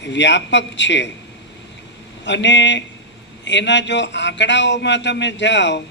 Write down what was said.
વ્યાપક છે અને એના જો આંકડાઓમાં તમે જાઓ.